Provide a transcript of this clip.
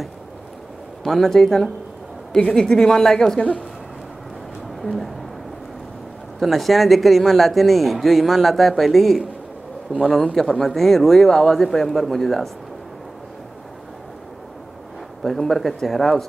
मानना चाहिए था ना। एक भी ईमान लाया क्या उसके अंदर? नहीं लाया। तो नशाने देखकर ईमान लाते नहीं, जो ईमान लाता है पहले ही। तो मौलाना रूम क्या फरमाते हैं, रोए व आवाज़ पैगंबर मुअजिज़ा, पैगंबर का चेहरा।